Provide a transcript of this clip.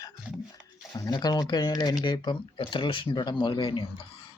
അങ്ങനെയൊക്കെ നോക്കിക്കഴിഞ്ഞാൽ എനിക്കിപ്പം എത്ര ലക്ഷം രൂപയുടെ മുതൽ തന്നെയുണ്ട്.